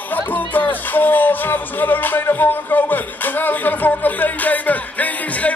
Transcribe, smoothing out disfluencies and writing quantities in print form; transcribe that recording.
Laponda, oh, gaan we ze gaan ook nog mee naar voren komen. We gaan het aan de voorkant meenemen in die.